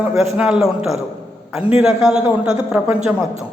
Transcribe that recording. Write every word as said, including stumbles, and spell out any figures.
వ్యసనాల్లో ఉంటారు. అన్ని రకాలుగా ఉంటుంది ప్రపంచం మొత్తం.